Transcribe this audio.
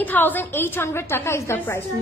800 টাকা is the price.